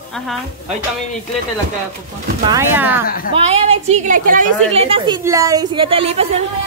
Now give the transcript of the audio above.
Ajá. Ahí está mi bicicleta, la que ocupa. Vaya, vaya de chicle, es que la bicicleta, sí, la bicicleta de Lipe.